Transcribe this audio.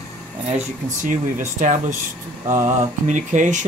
And as you can see, we've established communication.